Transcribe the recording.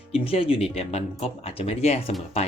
Imperial Unit เนี่ยมันก็อาจจะไม่ได้แย่เสมอไป